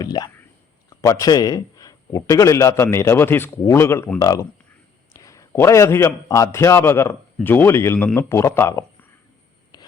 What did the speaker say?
ഇല്ല. പക്ഷേ കുട്ടികളില്ലാത്ത നിരവധി സ്കൂളുകൾ ഉണ്ടാകും. കുറേയധികം അധ്യാപകർ ജോലിയിൽ നിന്ന് പുറത്താകും.